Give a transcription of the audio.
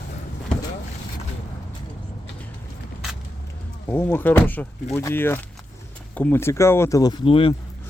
Гума хороша, Goodyear. Кому цікаво, телефонуємо.